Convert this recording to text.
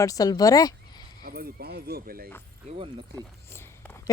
Parcel ભરે. આ બાજુ પાણો જો પેલા, એવો નથી.